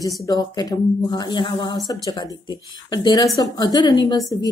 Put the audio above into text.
जैसे dog, cat, हम वहाँ यहाँ वहाँ सब जगह देखते हैं। But there are some other animals we